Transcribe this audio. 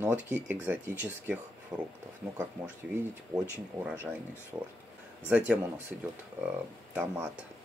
Нотки экзотических фруктов. Ну, как можете видеть, очень урожайный сорт. Затем у нас идет томат.